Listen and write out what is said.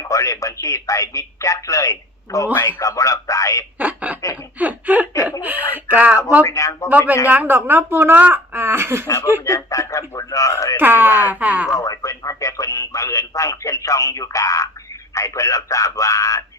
ขอเลขบัญชีไปมิดจัดเลย โทรไปก็บ่รับสาย ก็บ่ บ่เป็นหยัง บ่เป็นหยังดอกเนาะปู่เนาะ บ่เป็นหยัง การทำบุญเนาะ ค่ะ ค่ะ เว้าให้เพิ่น ถ้าแต่เพิ่นบังเอิญฟังเช่นช่องอยู่กะ ให้เพิ่นรับทราบว่า